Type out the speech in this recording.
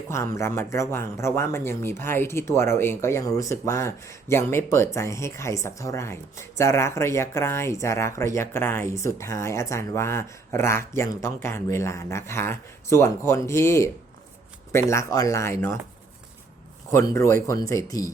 ความระมัดระวัง เพราะว่ามันยังมีไพ่ที่ตัวเราเองก็ยังรู้สึกว่ายังไม่เปิดใจให้ใครสักเท่าไหร่ จะรักระยะใกล้ จะรักระยะไกล สุดท้ายอาจารย์ว่ารักยังต้องการเวลานะคะ ส่วนคนที่ เป็นรักออนไลน์เนาะ คนรวยคนเศรษฐี